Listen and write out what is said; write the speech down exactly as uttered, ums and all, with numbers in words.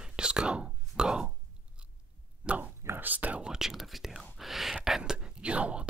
Just go, go. No, you are still watching the video. And you know what?